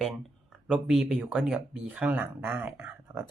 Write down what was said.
เป็นลบ b ไปอยู่ก็กับ b ข้างหลังได้อ่ะเราก็